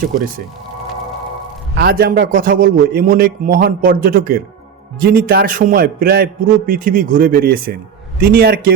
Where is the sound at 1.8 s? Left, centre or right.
Right.